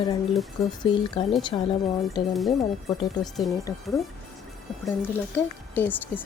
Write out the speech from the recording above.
And look, feel కానీ చాలా బాగుంటుందండి మనకి పొటాటోస్ తినేటప్పుడు. ఇప్పుడు ఇందులోకి టేస్ట్కి.